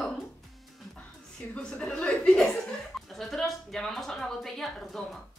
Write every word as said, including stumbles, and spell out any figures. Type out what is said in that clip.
Si vosotros lo decís. Nosotros llamamos a una botella rdoma.